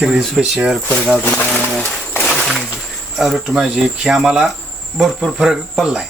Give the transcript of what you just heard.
Special परत अजून route magic हे आम्हाला भरपूर फरक पडला आहे.